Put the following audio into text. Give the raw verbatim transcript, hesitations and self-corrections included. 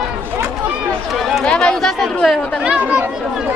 Dávajú zase druhého, tak.